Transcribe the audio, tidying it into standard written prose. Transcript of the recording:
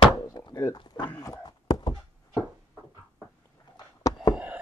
That wasn't good.